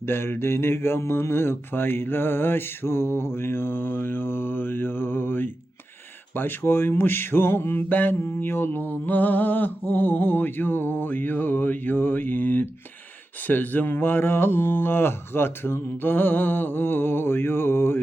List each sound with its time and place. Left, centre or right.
0.0 s speech: left